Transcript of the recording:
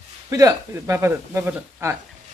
फैदो फैदो, बाबाजों बाबाजों।